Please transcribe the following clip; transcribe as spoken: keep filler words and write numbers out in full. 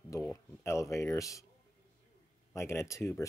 door elevators, like in a tube or